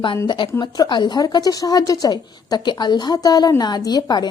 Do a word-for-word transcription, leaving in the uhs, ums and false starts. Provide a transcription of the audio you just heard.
বান্দা একমাত্র আল্লাহর কাছে সাহায্য চায়, তাকে আল্লাহ তাআলা না দিয়ে পারেন।